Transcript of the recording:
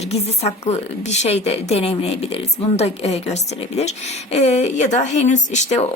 Gizli saklı bir şey de deneyimleyebiliriz. Bunu da gösterebilir. Ya da henüz işte.